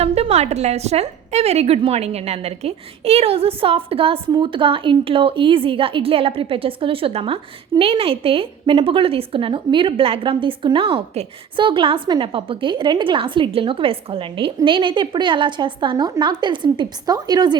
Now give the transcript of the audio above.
Welcome to Mater lifestyle. A very good morning అండి అందరికీ. ఈరోజు సాఫ్ట్గా స్మూత్గా ఇంట్లో ఈజీగా ఇడ్లీ ఎలా ప్రిపేర్ చేసుకోవాలో చూద్దామా. నేనైతే మినపగుళ్ళు తీసుకున్నాను, మీరు బ్లాక్ గ్రామ్ తీసుకున్నా okay. So glass మినపప్పుకి 2 గ్లాసులు ఇడ్లీలోకి వేసుకోవాలండి. నేనైతే ఎప్పుడు ఎలా చేస్తానో నాకు తెలిసిన టిప్స్తో ఈరోజు.